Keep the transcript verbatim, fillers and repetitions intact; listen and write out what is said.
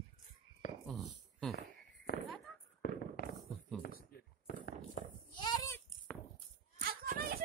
Gata? Eric! Acolo e.